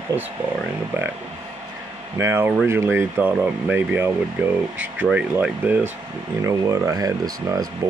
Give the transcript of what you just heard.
Busbar in the back. Now, originally thought maybe I would go straight like this. But you know what? I had this nice